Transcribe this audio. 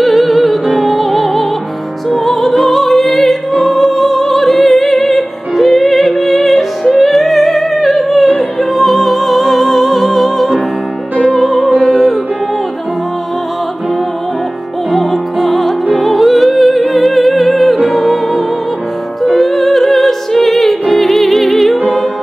のその祈り君知るよ。ゴルゴダの丘の上の苦しみを。